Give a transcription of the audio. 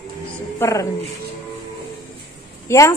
Super nih. Yang